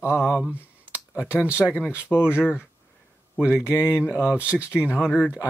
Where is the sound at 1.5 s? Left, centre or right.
Left.